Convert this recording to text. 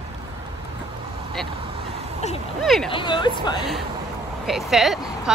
I know. I know. I know, it's fine. Okay, sit.